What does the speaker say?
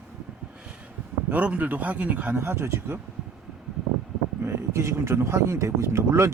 여러분들도 확인이 가능하죠, 지금? 네, 이렇게 지금 저는 확인이 되고 있습니다. 물론.